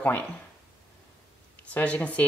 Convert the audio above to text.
Point. So as you can see,